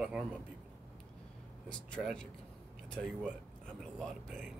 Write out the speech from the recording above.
Of harm on people. It's tragic. I tell you what, I'm in a lot of pain.